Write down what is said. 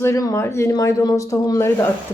Var. Yeni maydanoz tohumları da attım.